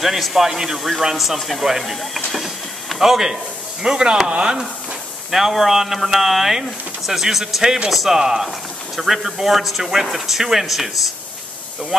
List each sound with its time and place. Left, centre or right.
0.0 s speech: centre
5.3 s speech: centre